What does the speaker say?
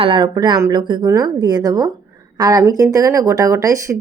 থালার উপরে আমলকিগুলো দিয়ে দেবো। আর আমি কিন্তু এখানে গোটা গোটাই সিদ্ধ।